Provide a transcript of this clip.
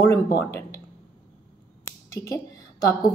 Important, ठीक है। तो आपको।